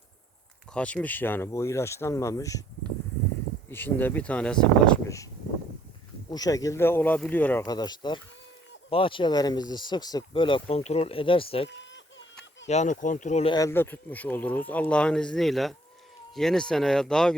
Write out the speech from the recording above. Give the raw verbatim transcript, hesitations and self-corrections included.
Kaçmış yani, bu ilaçlanmamış. İçinde bir tanesi kaçmış. Bu şekilde olabiliyor arkadaşlar. Bahçelerimizi sık sık böyle kontrol edersek, yani kontrolü elde tutmuş oluruz. Allah'ın izniyle yeni seneye daha